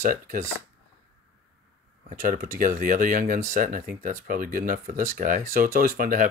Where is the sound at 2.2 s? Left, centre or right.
Right.